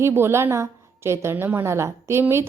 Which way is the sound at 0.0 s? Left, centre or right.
Right.